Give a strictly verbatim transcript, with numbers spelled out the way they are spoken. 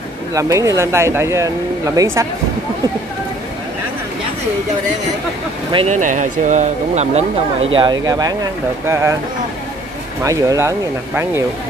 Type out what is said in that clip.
Làm biến đi lên đây tại làm biến sách. Mấy đứa này hồi xưa cũng làm lính không mà giờ đi ra bán á, được uh, mở dựa lớn vậy nè, bán nhiều.